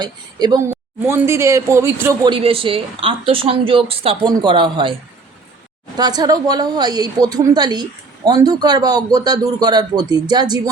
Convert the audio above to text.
এবং মন্দিরের পবিত্র পরিবেশে আত্মসংযোগ স্থাপন করা হয়। তাছাড়াও বলা হয় এই প্রথম তালি অন্ধকার বা অজ্ঞতা দূর করার প্রতীক, যা জীবন।